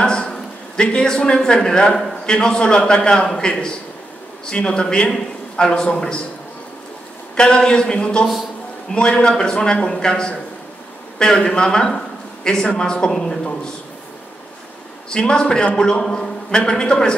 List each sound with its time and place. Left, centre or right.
0.0 s a man's voice: centre
7.3 s a man's voice: centre
15.0 s a man's voice: centre